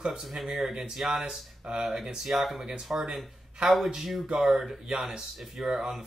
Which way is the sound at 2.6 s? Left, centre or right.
Centre.